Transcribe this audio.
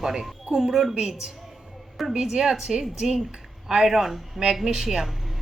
করে। কুমড়োর বীজে আছে zinc, iron, magnesium.